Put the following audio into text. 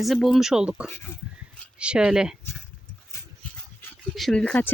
Bulmuş olduk. Şöyle. Şimdi birkaç